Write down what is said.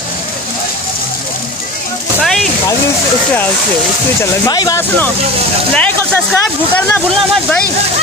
भाई उससे चल। भाई बात सुनो, लाइक और सब्सक्राइब करना भूलना मत भाई।